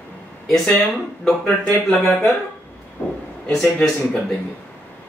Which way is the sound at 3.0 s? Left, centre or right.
Left.